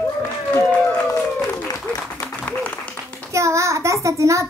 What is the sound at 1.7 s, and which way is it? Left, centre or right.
Applause, centre.